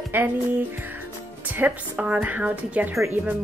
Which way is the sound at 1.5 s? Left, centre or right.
Centre.